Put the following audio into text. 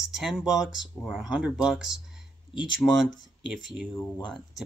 10 bucks or 100 bucks each month if you want to.